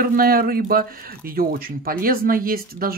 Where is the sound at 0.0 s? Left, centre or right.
Right.